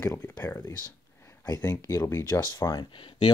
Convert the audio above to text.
It'll be a pair of these. I think it'll be just fine. The